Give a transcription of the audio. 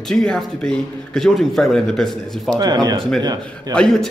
Do you have to be, because you're doing very well in the business, you're far too humble to admit it. Yeah. Are you a